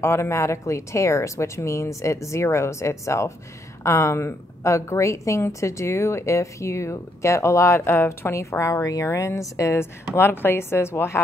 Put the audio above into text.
Automatically tares, which means it zeroes itself. A great thing to do if you get a lot of 24-hour urines is a lot of places will have